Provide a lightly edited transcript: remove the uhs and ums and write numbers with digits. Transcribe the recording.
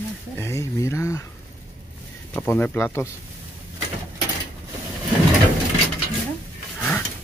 Ey, mira. Para poner platos. Mira.